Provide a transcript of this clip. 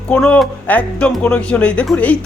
কোনো একদম কোনো কিছু নেই। দেখুন এই।